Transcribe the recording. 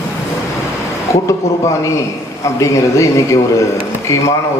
கூட்டு குர்பானி அப்படிங்கிறது இன்றைக்கி ஒரு முக்கியமான.